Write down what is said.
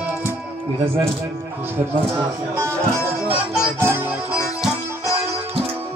کی غزل پیش خدمت۔